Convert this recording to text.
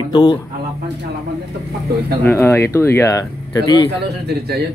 Itu alamatnya tepat tuh. Itu ya. Jadi kalau Sudirjaya.